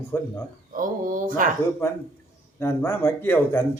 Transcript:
คนเนาะ โอ้ ค่ะ มาปึ๊บมันนั่นมาเกี่ยวกัน